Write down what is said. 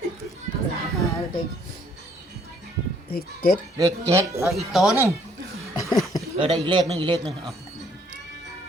5 เลข 7 เลข 7 เอาอีกโตหนึ่ง เออ ได้อีกเลขหนึ่ง อีกเลขหนึ่ง เอา